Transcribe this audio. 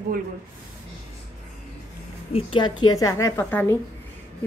गोल गोल। ये क्या किया जा रहा है पता नहीं।